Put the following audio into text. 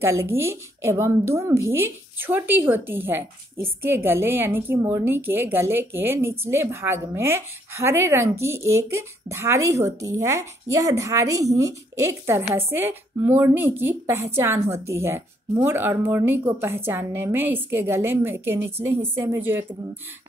कलगी एवं दुम भी छोटी होती है। इसके गले यानी कि मोरनी के गले के निचले भाग में हरे रंग की एक धारी होती है। यह धारी ही एक तरह से मोरनी की पहचान होती है। मोर और मोरनी को पहचानने में इसके गले में के निचले हिस्से में जो एक